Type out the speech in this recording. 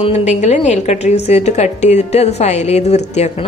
തോന്നുന്നുണ്ടെങ്കിൽ nail cutter use ചെയ്തിട്ട് cut ചെയ്തിട്ട് അത് ഫയൽ ചെയ്ത് വൃത്തിയാക്കണം.